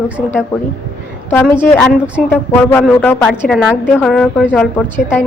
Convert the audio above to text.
আনবক্সিংটা করি। তো আমি যে আনবক্সিংটা করবো আমি ওটাও পারছি না, নাক দিয়ে হরহর করে জল পড়ছে, তাই।